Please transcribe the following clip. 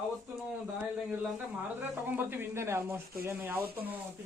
ಯಾವತ್ತೂ ದನ ಇಲ್ದಂಗೆ ಇರಲ್ಲ ಅಂದ್ರೆ ಮಾರಿದ್ರೆ ತಗೊಂಡ್ಬರ್ತೀವಿ ಹಿಂದೆನೆ ಆಲ್ಮೋಸ್ಟ್. ಏನು ಯಾವತ್ತೂ.